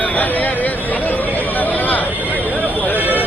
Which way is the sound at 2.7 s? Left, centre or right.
Left.